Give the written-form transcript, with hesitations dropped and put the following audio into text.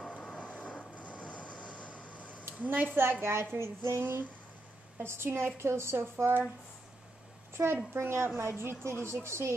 Knife that guy through the thingy. That's 2 knife kills so far. Try to bring out my G36C.